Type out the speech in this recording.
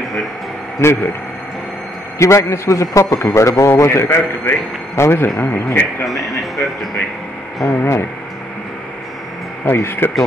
New hood. Do you reckon this was a proper convertible, or was it? It's supposed to be. Oh, is it? Oh, right. Checked on it and it's supposed to be. Oh, right. Oh, you stripped all